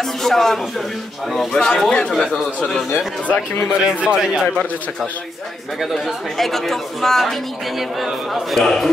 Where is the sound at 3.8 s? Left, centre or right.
Centre.